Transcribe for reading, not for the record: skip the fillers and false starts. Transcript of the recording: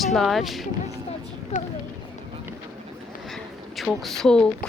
Arkadaşlar. Çok soğuk.